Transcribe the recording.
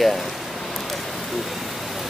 Ya.